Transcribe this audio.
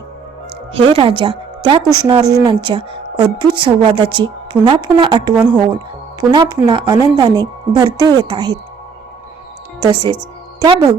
हे राजा, त्या कृष्णार्जुनांच्या अद्भुत संवादाची पुन्हा पुन्हा आठवण होऊन पुन्हा पुन्हा आनंदाने भरते येत आहेत. तसेच त्या.